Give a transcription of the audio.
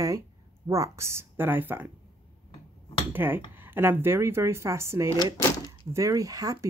Rocks that I found. Okay, and I'm very, very fascinated, very happy.